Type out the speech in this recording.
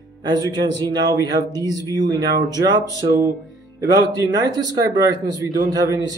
As you can see, now we have this view in our job. So about the night sky brightness, we don't have any.